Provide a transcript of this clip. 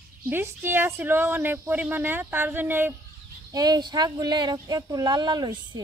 বৃষ্টি আসছিল অনেক পরিমাণে, তার জন্য এই শাকগুলো একটু লাল লাল হয়েছে।